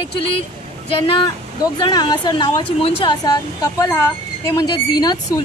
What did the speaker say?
Actually जेन्ना दोग जाणां हांगासर नांवाची मनशां आसात, कपल आहा, ते म्हणजे झिनत.